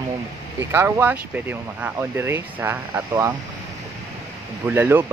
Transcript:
Mo i-car wash, pwede mo mangaon diri sa ato ang Bulalo.